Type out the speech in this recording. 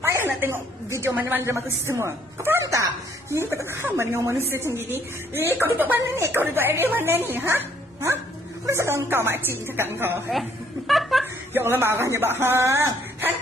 Payah nak tengok video mana-mana dalam aku semua. Kau faham tak? Ini kau tak faham dengan manusia macam gini. Eh, kau duduk mana ni? Kau duduk area mana ni? Ha? Ha? Aku cakap kau makcik cakap kau. Ya Allah, marahnya bak hang. Hang.